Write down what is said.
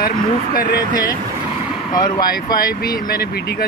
घर मूव कर रहे थे और वाईफाई भी मैंने बीटी का।